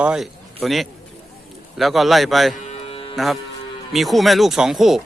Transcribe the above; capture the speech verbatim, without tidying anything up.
อยตัวนี้ แล้วก็ไล่ไป นะครับ มีคู่แม่ลูกสองคู่